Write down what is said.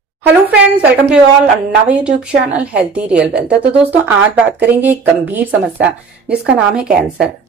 Hello friends, welcome to all on our YouTube channel healthy real wealth. तो दोस्तों आज बात करेंगे एक गंभीर समस्या जिसका नाम है कैंसर।